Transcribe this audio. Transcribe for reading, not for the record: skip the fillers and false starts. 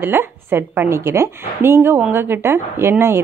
அதில் செட் பண்ணிக்கிறேன். நீங்கள் உங்ககிட்ட என்ன